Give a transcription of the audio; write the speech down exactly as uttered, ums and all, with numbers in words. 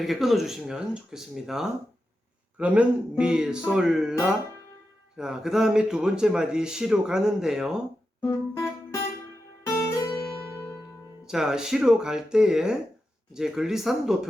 이렇게 끊어주시면 좋겠습니다. 그러면 미, 솔, 라. 자, 그 다음에 두 번째 마디 시로 가는데요. 자, 시로 갈 때에 이제 글리산도.